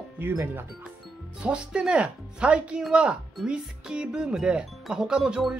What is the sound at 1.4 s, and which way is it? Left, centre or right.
Speech, centre.